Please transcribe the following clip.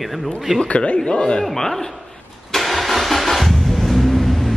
Them, don't they? They look alright, don't they? Yeah, mad.